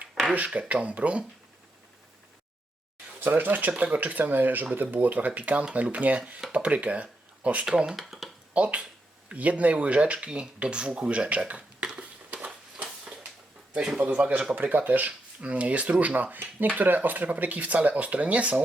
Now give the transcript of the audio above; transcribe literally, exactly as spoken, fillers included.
Łyżkę cząbru. W zależności od tego, czy chcemy, żeby to było trochę pikantne lub nie, paprykę ostrą od jednej łyżeczki do dwóch łyżeczek. Weźmy pod uwagę, że papryka też jest różna. Niektóre ostre papryki wcale ostre nie są.